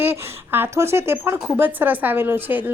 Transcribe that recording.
આથો છે તે પણ ખૂબ જ સરસ આવેલો છે.